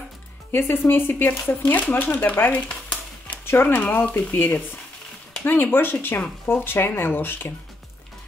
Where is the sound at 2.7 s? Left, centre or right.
Centre.